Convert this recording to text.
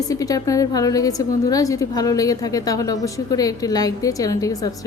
রেসিপিটা আপনাদের ভালো লেগেছে বন্ধুরা। যদি ভালো লেগে থাকে তাহলে অবশ্যই করে একটি লাইক দিয়ে চ্যানেলটিকে সাবস্ক্রাইব।